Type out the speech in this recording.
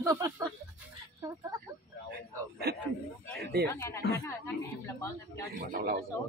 Đi. Nghe là Khánh ơi, Khánh em làm ơn em cho chị số.